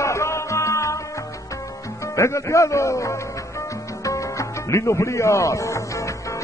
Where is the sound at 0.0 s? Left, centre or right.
Left.